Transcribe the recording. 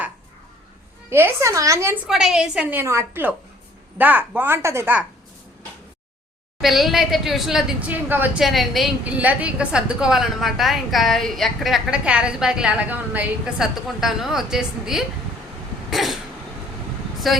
వేసాను, ఆనియన్స్ కూడా వేసాను నేను అట్లు. దా బాగుంటుంది దా. పిల్లల్ని అయితే ట్యూషన్లో దించి ఇంకా వచ్చానండి. ఇంక ఇల్లు అది ఇంకా సర్దుకోవాలన్నమాట. ఇంకా ఎక్కడెక్కడ క్యారేజ్ బ్యాగులు ఎలాగే ఉన్నాయి, ఇంకా సర్దుకుంటాను. వచ్చేసింది. సో.